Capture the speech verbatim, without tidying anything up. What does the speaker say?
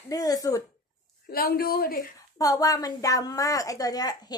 ดื้อสุด ลองดูดิ เพราะว่ามันดำมากไอตัวเนี้ยเห็น